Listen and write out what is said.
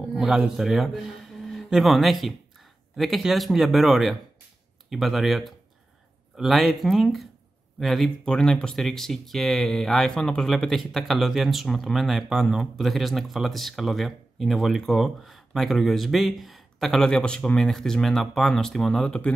Μεγάλη μπαταρία. Λοιπόν, έχει 10.000 mAh η μπαταρία του. Lightning, δηλαδή μπορεί να υποστηρίξει και iPhone. Όπως βλέπετε, έχει τα καλώδια ενσωματωμένα επάνω, που δεν χρειάζεται να κουβαλάτε εσείς καλώδια, είναι βολικό. Micro USB. Τα καλώδια, όπως είπαμε, είναι χτισμένα πάνω στη μονάδα, το οποίο